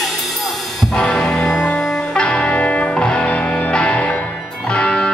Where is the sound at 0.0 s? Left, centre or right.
Centre.